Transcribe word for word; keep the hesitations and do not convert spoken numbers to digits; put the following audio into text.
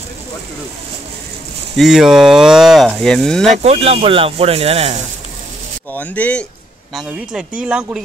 ஐயோ என்ன கோட்லாம் போடலாம், போட வேண்டியதானே. இப்போ வந்து நாங்கள் வீட்டில் டீலாம் குடி.